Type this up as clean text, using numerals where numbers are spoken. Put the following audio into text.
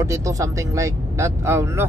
42, something like that. Oh no.